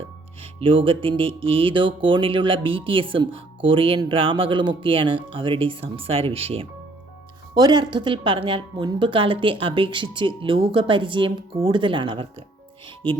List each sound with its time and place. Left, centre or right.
0.6 s a woman's voice: centre